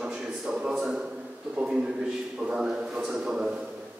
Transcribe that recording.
Przyjąć 100%, to powinny być podane procentowe.